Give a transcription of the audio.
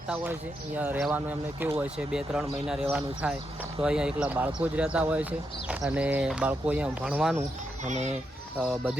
હોય છે. અહીંયા રહેવાનું એમને કેવું હોય છે, 2-3 મહિના રહેવાનું થાય તો અહીંયા એકલા બાળકો જ રહેતા હોય છે અને બાળકો અહીંયા ભણવાનું અને બધી.